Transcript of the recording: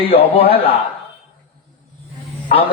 এই অবহেলা। আমরা।